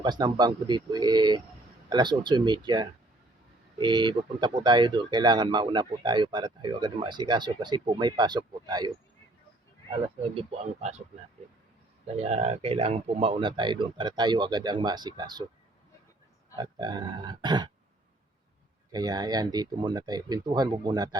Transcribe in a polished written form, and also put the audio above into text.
Bukas ng bangko dito eh alas 8:30. Eh pupunta po tayo doon. Kailangan mauna po tayo para tayo agad maasikaso kasi po may pasok po tayo. Alas 9 po ang pasok natin. Kaya kailangan po mauna tayo doon para tayo agad ang maasikaso. At kaya yan, dito muna tayo. Kwentuhan mo muna tayo.